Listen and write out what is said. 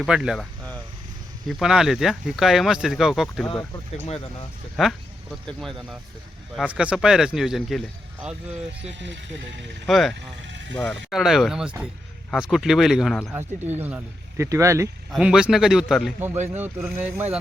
पडल्याला. ही पण आले त्या, ही कायम असते का कॉकटेल बर? प्रत्येक मैदानात असते. हा. प्रत्येक मैदानात असते. आज कसं पायऱ्याच नियोजन केले? आज शेटनीच केलंय नियोजन. होय, बर. ड्रायव्हर. नमस्ते. आज कुठली बैल घेऊन आला? आज टीव्ही घेऊन आलो. ती टीव्ही आली. मुंबईसनं कधी उतरली? मुंबईत उतरून एक मैदान.